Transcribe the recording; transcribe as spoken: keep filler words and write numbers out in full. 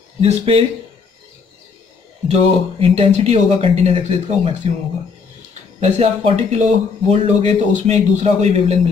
जिसपे जो इंटेंसिटी होगा कंटिन्यूस एक्सरेज का वो मैक्सिमम होगा। वैसे आप forty kilo volt लोगे तो उसमें एक दूसरा कोई वेवलेंथ।